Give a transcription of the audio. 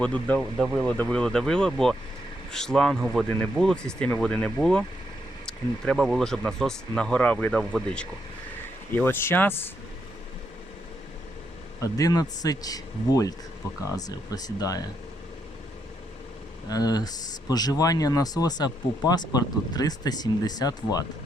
Воду давило, давило, давило, бо в шлангу води не було, в системі води не було. І треба було, щоб насос на гора видав водичку. І от зараз 11 вольт показує, просідає. Споживання насоса по паспорту 370 Вт.